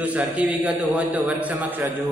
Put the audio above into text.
જો સરખી વિગતો હોય તો વર્ગ સમક્ષ રજૂ.